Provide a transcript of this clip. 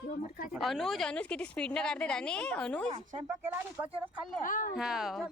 अनुज, अनुज किती स्पीडनं काढते दाणे अनुज. स्वयंपाक केला आणि कचोरच खाल्ले. हा.